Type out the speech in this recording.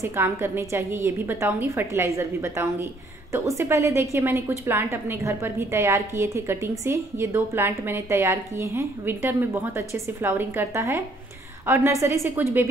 से काम करने चाहिए ये भी बताऊंगी, फर्टिलाइज़र भी बताऊंगी। तो उससे पहले देखिए, मैंने कुछ प्लांट अपने घर पर भी तैयार किए थे कटिंग से। ये दो प्लांट मैंने तैयार किए हैं, विंटर में बहुत अच्छे से फ्लावरिंग करता है। और नर्सरी से कुछ बेबी